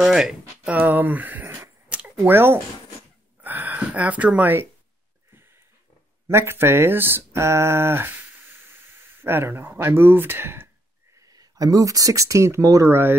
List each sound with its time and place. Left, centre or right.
0.0 s speech: centre
0.7 s speech: right
5.3 s a sound: right
6.2 s speech: right
11.1 s speech: right